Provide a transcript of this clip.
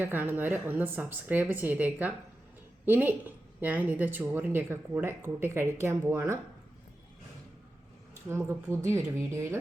കാണുന്നവർ ഒന്ന് സബ്സ്ക്രൈബ് ചെയ്തേക്കാം. ഇനി ഞാനിത് ചോറിന്റെയൊക്കെ കൂടെ കൂട്ടി കഴിക്കാൻ പോവാണ്. നമുക്ക് പുതിയൊരു വീഡിയോയിൽ.